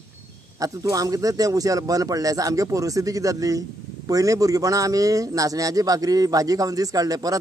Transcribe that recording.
आतां तूं आमकां तर तें उशेल बंद पडलें आसा, आमगे परिस्थिती कितें जातली? पयलीं भुरगेपणां आमी नाचण्याची भाकरी भाजी खावन दीस काडले, परत.